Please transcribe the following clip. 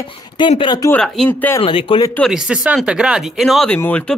Temperatura interna dei collettori 60 gradi e 9, molto